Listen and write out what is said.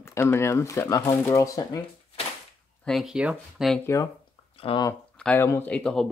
M&M's that my homegirl sent me. Thank you. Thank you. I almost ate the whole